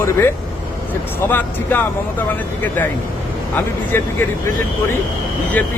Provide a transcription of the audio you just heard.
করবে, সে সবার ঠিকা মমতা ব্যানার্জিকে দেয়নি। আমি বিজেপিকে রিপ্রেজেন্ট করি, বিজেপি।